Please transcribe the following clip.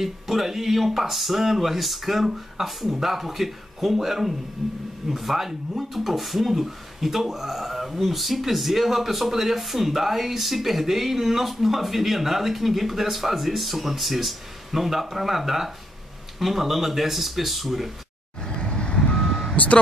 Por ali iam passando, arriscando afundar, porque como era um vale muito profundo, então um simples erro a pessoa poderia afundar e se perder e não haveria nada que ninguém pudesse fazer se isso acontecesse. Não dá para nadar numa lama dessa espessura. Os